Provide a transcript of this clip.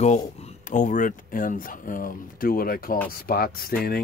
Go over it and do what I call spot staining.